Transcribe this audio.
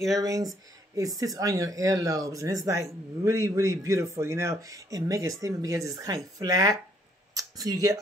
Earrings, it sits on your earlobes and it's like really, really beautiful, you know, and make a statement because it's kind of flat. So you get